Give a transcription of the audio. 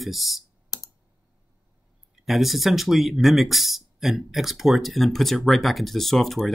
Now this essentially mimics an export and then puts it right back into the software.